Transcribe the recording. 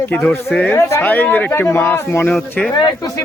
কি ধরছে, সাইজের একটি মাছ মনে হচ্ছে।